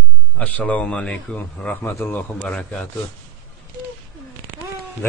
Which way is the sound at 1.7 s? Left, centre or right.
Left.